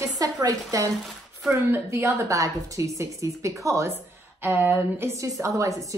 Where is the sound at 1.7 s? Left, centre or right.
Right.